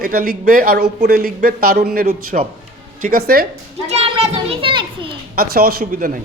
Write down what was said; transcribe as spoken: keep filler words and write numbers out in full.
এটা লিখবে আর উপরে লিখবে তারুণ্যের উৎসব, ঠিক আছে? আমরা তো নিচে লিখছি। আচ্ছা, অসুবিধা নাই।